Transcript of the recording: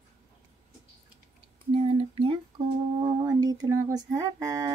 Hinahanap niya ako. Andito lang ako sa harap.